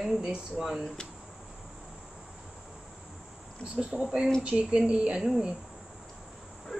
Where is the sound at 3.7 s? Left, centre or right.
Centre.